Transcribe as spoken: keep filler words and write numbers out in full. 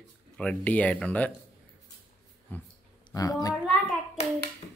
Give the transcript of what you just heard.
Ready ആയിട്ടുണ്ട്. ഉം. ആ. മുളകൊക്കെ.